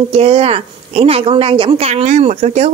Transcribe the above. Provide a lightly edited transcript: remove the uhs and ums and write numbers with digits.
Chưa, hiện nay con đang giảm cân á mà cô chú.